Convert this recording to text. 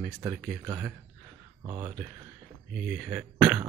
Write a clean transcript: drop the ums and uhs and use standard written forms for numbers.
इस तरीके का है और ये है।